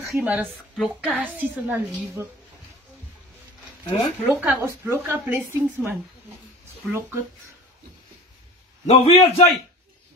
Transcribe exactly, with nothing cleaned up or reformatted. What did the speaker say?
Gee, maar is blokkasies in haar lewe. Hè? Ons blok haar, ons blok haar blessings, man. Ons blok het. Nou wie is sy?